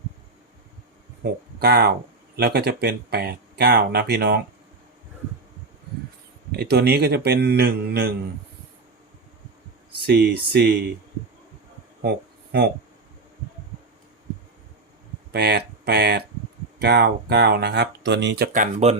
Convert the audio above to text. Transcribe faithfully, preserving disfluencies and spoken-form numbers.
หกเก้าแล้วก็จะเป็นแปดเก้านะพี่น้อง ไอตัวนี้ก็จะเป็นหนึ่งหนึ่ง สี่สี่ หกหก แปดแปดเก้าเก้านะครับ ตัวนี้จะกันเบิ้ล